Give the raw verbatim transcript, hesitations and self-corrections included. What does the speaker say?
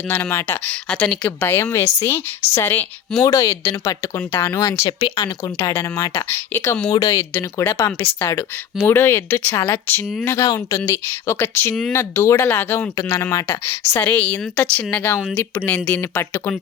అనమాట. అతనికి భయం వేసి సరే మూడో ఎద్దును పట్టుకుంటాను అని చెప్పి అనుకుంటాడనమాట. ఇక మూడో ఎద్దును కూడా పంపిస్తాడు. మూడో ఎద్దు చాలా చిన్నగా ఉంటుంది, ఒక చిన్న దూడలాగా ఉంటుందన్నమాట. సరే ఇంత చిన్నగా ఉంది, ఇప్పుడు నేను దీన్ని పట్టుకుంటాను.